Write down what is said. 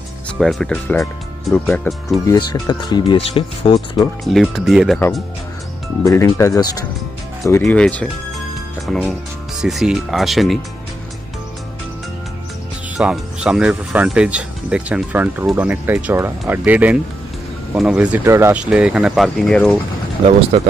Square ফিটের flat দুটো, একটা 2 BHK, একটা 3 BHK, fourth floor, lift দিয়ে দেখাবো। বিল্ডিংটা জাস্ট তৈরি হয়েছে, এখনও সিসি আসেনি। সামনের ফ্রন্টেজ দেখছেন, ফ্রন্ট রোড অনেকটাই চড়া আর ডেড এন্ড। কোনো ভিজিটর আসলে এখানে পার্কিংয়েরও ব্যবস্থা।